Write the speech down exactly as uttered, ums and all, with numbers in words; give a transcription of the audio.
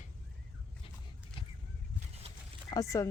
અસલ.